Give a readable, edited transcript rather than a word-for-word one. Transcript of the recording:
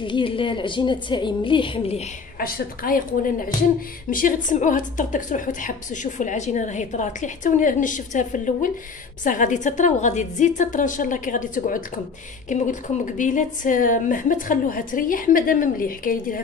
لي العجينة تاعي مليح مليح 10 دقائق وأنا نعجن، ماشي غير تسمعوها تطرطق تروحوا تحبسوا. شوفوا العجينة راهي طرات لي حتى وأنا نشفتها في الأول، بصح غادي تطرى وغادي تزيد تطرى ان شاء الله كي غادي تقعد لكم. كما قلت لكم قبيلات، مهما تخلوها تريح مادام مليح، كاين يديرها.